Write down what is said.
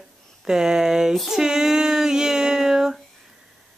Birthday to you.